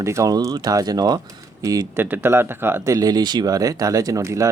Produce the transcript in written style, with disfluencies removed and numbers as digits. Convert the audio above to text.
ဒီကောင်လို့ဒါကျွန်တော်ဒီတလတစ်ခါအသစ်လဲလေးရှိပါတယ်ဒါလည်းကျွန်တော်ဒီလ။